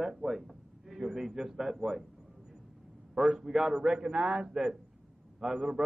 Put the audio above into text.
That way. She'll be just that way. First, we got to recognize that little brother.